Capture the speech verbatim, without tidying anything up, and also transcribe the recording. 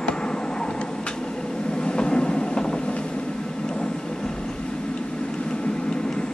(no speech)